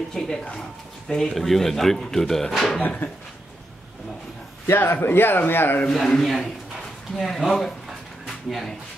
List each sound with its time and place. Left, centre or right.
0.1 s speech: centre
4.6 s speech: left
5.9 s speech: centre
8.3 s a sound: centre